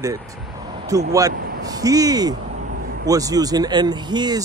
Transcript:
it to what he was using and his